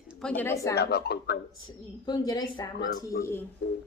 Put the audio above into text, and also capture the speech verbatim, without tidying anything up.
เพิ่งจะได้สาม เราก็คุยไป เพิ่งจะได้สามนาทีเอง คุย